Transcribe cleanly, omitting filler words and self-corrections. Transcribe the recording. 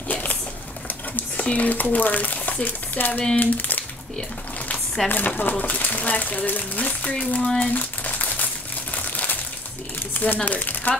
Yes. It's 2, 4, 6, 7. Yeah, 7 total to collect other than the mystery one. Let's see, this is another cup.